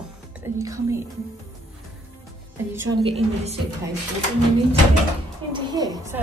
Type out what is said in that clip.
But then you come in and you're trying to get in with your suitcase, and you need to get into here. So.